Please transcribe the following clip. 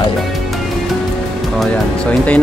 Tayo. So ayan. So hintayin.